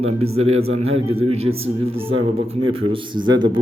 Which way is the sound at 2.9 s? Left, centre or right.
Right.